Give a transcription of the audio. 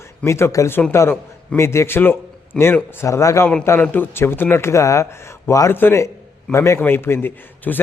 మీతో కలిసి ఉంటాను, మీ దీక్షలో నేను సరదాగా ఉంటానంటూ చెబుతున్నట్లుగా వారితోనే మమేకమైపోయింది. చూసారు.